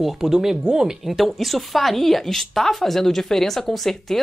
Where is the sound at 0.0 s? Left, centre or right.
Centre.